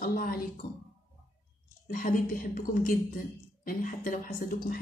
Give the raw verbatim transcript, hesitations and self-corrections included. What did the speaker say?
الله عليكم. الحبيب بيحبكم جدا، يعني حتى لو حسدوكم.